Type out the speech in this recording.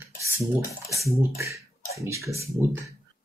Smooth, smooth, se mișcă smooth.